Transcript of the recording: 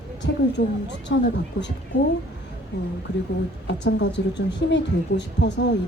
책을 좀 추천을 받고 싶고 그리고 마찬가지로 좀 힘이 되고 싶어서 이.